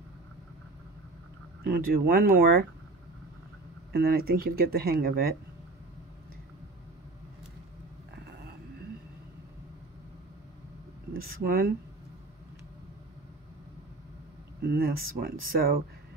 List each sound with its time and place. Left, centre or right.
1.6 s speech: right
3.9 s speech: right
11.1 s speech: right
14.6 s speech: right